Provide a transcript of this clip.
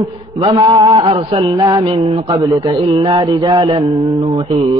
وما أرسلنا من قبلك إلا رجالا نوحي.